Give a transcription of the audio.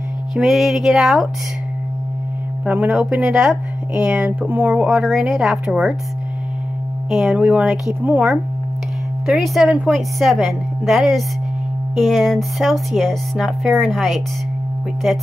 Humidity to get out, but I'm going to open it up and put more water in it afterwards. And we want to keep them warm. 37.7, that is in Celsius, not Fahrenheit. That's